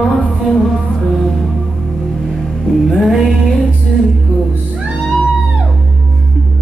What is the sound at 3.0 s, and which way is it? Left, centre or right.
Music, centre.